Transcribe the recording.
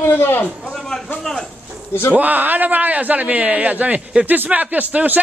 نضال. وأنا معي يا زلمة، يا زلمة بتسمع قصتي.